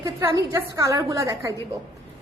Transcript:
সেক্ষেত্রে আমি জাস্ট কালারগুলো দেখাই দিব।